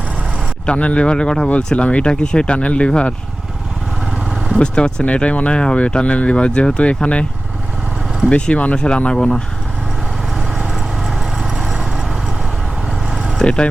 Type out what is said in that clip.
Tunnel রিভারের কথা বলছিলাম, এটা কি সেই টানেল রিভার? বুঝতে পারছেন, এটাই মনে হয় হবে টানেল রিভার, যেহেতু এখানে বেশি মানুষের আনাগোনা, তো এটাই।